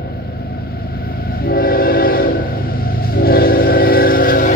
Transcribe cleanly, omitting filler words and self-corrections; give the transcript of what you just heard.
(no speech)